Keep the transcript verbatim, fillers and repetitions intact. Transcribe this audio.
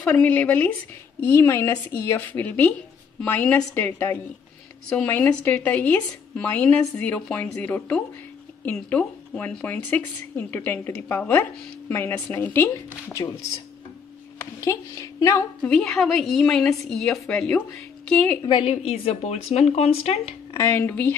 Fermi level is E minus E F will be minus delta E. So minus delta E is minus zero point zero two into one point six into ten to the power minus nineteen joules. Okay, now we have a E minus E F value. K value is a Boltzmann constant and we